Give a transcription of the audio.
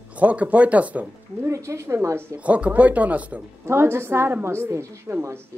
خاک پایت هستم. نور چشم ماستی. خاک پایتان هستم. تاج سر ماستین. چشم ماستی.